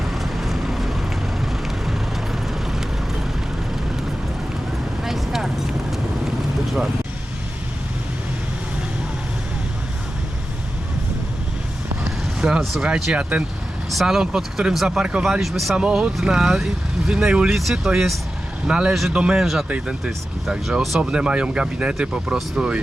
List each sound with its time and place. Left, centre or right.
0.1 s vehicle: centre
5.0 s vehicle: centre
12.4 s vehicle: centre
12.8 s speech: centre
13.9 s speech: centre
14.9 s speech: centre
15.2 s speech: centre
15.7 s speech: centre
18.7 s speech: centre
19.4 s speech: centre
19.6 s speech: right
20.1 s speech: centre
21.0 s speech: centre